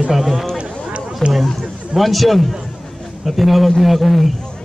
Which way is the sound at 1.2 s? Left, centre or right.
Centre.